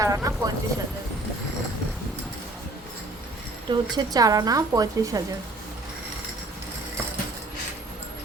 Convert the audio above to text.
4 আনা 35,000। এটা হচ্ছে 4 আনা 35,000।